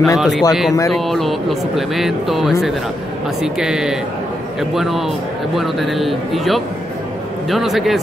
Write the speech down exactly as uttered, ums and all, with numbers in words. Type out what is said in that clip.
Los Alimentos, cuál comer. Alimentos, los, los suplementos, etcétera. Así que es bueno, es bueno tener. Y yo, yo no sé qué.